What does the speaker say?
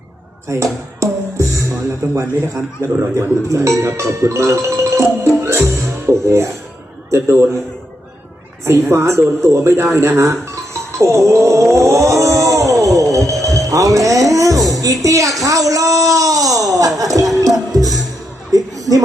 ใคร ขอรับรางวัลด้วยนะครับรับรางวัลจากคุณพี่ ครับขอบคุณมาก โอ้โห จะโดน สีฟ้าโดนตัวไม่ได้นะฮะ โอ้โห เอาแล้ว อีเตี้ยเข้ารอบ นี่